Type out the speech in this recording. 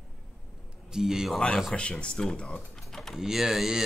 DA I like your question still, dog. Yeah.